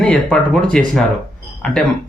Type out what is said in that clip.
ఏర్పాటు కూడా చేసినారు. అంటే.